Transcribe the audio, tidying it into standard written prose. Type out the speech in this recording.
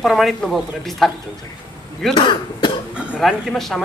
प्रमाणित नभएको कुरा विस्थापित हुन्छ। यो त राजनीतिमा।